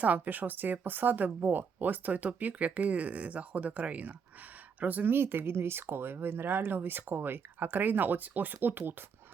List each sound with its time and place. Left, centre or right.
0.0 s speech: right